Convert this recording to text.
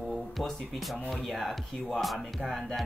Posti picha moja akiwa amekaa ndani.